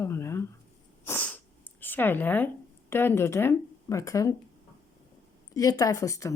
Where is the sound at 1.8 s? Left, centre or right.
Centre.